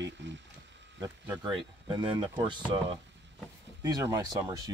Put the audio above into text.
And they're great. And then of course, these are my summer shoes.